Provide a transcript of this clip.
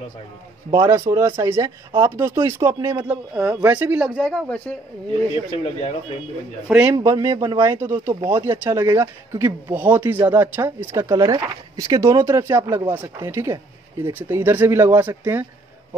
12-16 size है। आप दोस्तों इसको अपने मतलब वैसे भी लग जाएगा, वैसे ये टेप से भी लग जाएगा, फ्रेम भी बन जाएगा। फ्रेम में बनवाएं तो दोस्तों बहुत ही अच्छा लगेगा, क्योंकि बहुत ही ज़्यादा अच्छा इसका कलर है। इसके दोनों तरफ से आप लगवा सकते हैं, ठीक है। ये देख सकते हैं, इधर से भी लगवा सकते हैं।